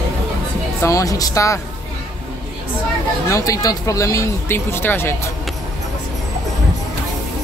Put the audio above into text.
Então a gente tá... Não tem tanto problema em tempo de trajeto.